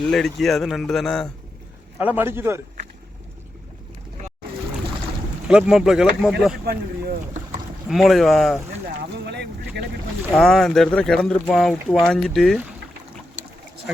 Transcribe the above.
இல்லை அடிக்கி அது நண்டு தானே. அதெல்லாம் மடிக்குது. கிளப்பு மாப்பிள, கிளப்பு மாப்பிள. நம்மளைவா? இந்த இடத்துல கிடந்திருப்பான், விட்டு வாங்கிட்டு.